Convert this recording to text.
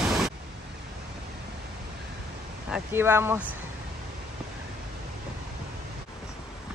Aquí vamos.